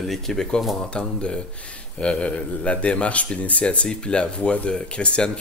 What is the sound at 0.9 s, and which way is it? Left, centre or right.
Speech, left.